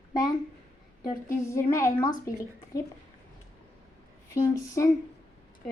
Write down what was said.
Ben 420 elmas biriktirip Finx'in.